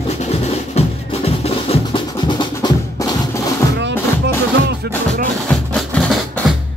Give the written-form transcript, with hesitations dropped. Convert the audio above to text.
Rentre pas dedans, c'est trop grand.